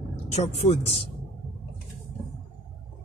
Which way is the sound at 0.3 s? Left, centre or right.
Left.